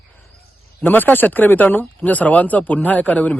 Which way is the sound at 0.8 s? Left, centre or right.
Left.